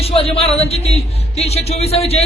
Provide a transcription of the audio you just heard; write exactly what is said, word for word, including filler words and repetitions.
शिवाजी महाराजांची ती तीनशे चोवीसावी जयंती.